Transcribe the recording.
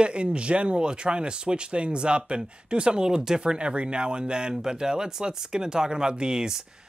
In general of trying to switch things up and do something a little different every now and then, but let's get into talking about these.